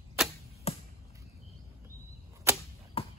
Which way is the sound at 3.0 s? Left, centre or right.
Left.